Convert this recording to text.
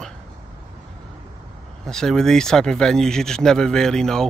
I say with these type of venues, you just never really know.